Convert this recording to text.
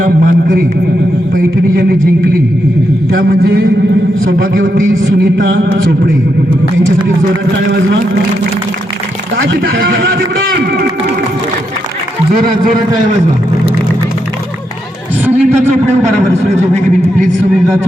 मानकरी पैठणी ज्यांनी जिंकली त्या म्हणजे सौभाग्यवती सुनीता चोपडे. यांच्यासाठी जोरात टाळ्या वाजवा. जोरात जोरात टाळ्या वाजवा. सुनीता चोपडे, बरोबर. सुनीता चोपडे, प्लीज. सुनीता.